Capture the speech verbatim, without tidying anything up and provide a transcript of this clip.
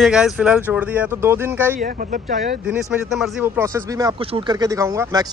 ये गाइस फिलहाल छोड़ दिया है, तो दो दिन का ही है, मतलब चाहे दिन इसमें जितने मर्जी, वो प्रोसेस भी मैं आपको शूट करके दिखाऊंगा। मैक्स।